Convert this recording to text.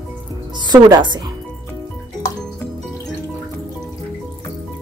Soda से।